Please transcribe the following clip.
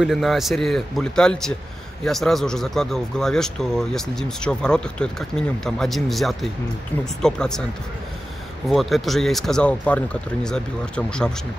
Были на серии Буллеталити, я сразу уже закладывал в голове, что если Дима Сычев в воротах, то это как минимум там один взятый, ну, 100%. Вот, это же я и сказал парню, который не забил, Артему Шапошнику.